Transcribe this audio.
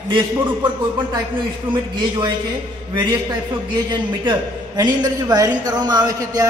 Dashboard ઉપર કોઈ પણ ટાઈપનું ઇન્સ્ટ્રુમેન્ટ ગેજ હોય છે, various types of gauge and meter, એની અંદર જે વાયરિંગ કરવામાં આવે છે ત્યાં.